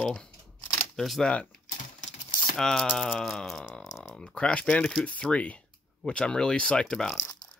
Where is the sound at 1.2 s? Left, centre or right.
Left.